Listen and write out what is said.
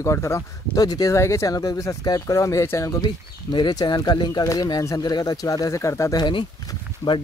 Record कर रहा हूँ। तो जितेश भाई के चैनल को भी सब्सक्राइब करो और मेरे चैनल को भी। मेरे चैनल का लिंक अगर ये मेंशन करेगा तो अच्छी बात है, ऐसे करता तो है नहीं, बट।